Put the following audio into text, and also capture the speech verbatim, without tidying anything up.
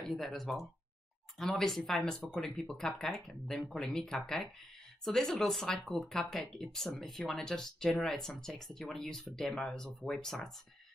You that as well. I'm obviously famous for calling people Cupcake and them calling me Cupcake. So there's a little site called Cupcake Ipsum if you want to just generate some text that you want to use for demos or for websites.